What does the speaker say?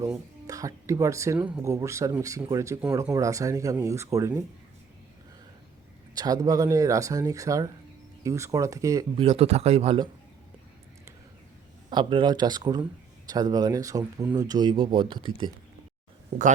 এবং 30% গোবর সার মিক্সিং করেছি, কোনো রকম রাসায়নিক আমি ইউজ করিনি। ছাদ বাগানে রাসায়নিক সার ইউজ করা থেকে বিরত থাকাই ভালো। আপনারাও চাষ করুন ছাদ বাগানে সম্পূর্ণ জৈব পদ্ধতিতে।